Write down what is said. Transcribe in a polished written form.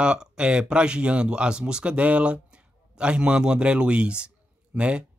Pragiando as músicas dela, a irmã do André Luiz, né?